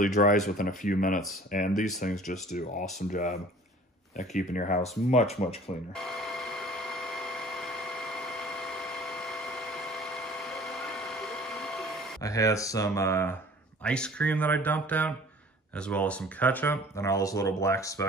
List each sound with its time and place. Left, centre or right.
0.0 s speech: left
5.9 s a sound: centre
10.5 s ratchet: centre
13.8 s speech: centre